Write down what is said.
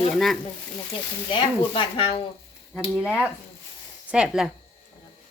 อันนั้น มันเจ็บทีแล้วพูดบ้านเฮา ทำนี้แล้วแซ่บแล้ว